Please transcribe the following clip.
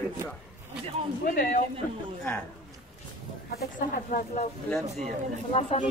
يعطيك الصحة، تبارك الله. لا مزيان.